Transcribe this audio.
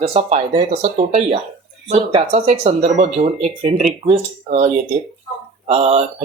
जसा फायदा आहे तसा तोटाही आहे. सो त्याचाच एक संदर्भ घेऊन एक फ्रेंड रिक्वेस्ट येते.